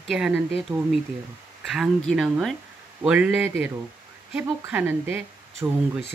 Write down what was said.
하는데 도움이 되어 간 기능을 원래대로 회복하는데 좋은 것이.